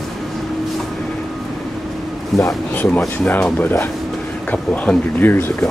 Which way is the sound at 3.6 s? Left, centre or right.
Left.